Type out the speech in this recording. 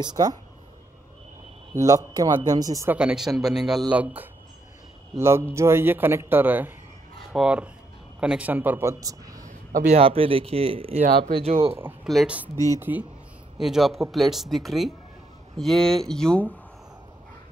इसका लग के माध्यम से इसका कनेक्शन बनेगा। लग जो है ये कनेक्टर है for connection purpose. अब यहाँ पे देखिए, यहाँ पे जो प्लेट्स दी थी, ये जो आपको प्लेट्स दिख रही, ये यू।